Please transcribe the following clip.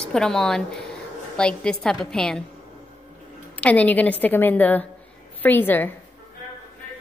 Put them on like this type of pan. And then you're gonna stick them in the freezer.